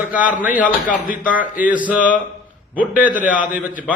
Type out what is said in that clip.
سرکار نہیں حل کردی تاں اس بڈھے دریا دے وچ۔